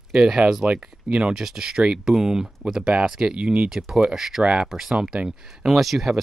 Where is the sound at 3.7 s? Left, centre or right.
Centre.